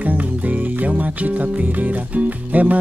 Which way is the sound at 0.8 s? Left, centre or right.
Right.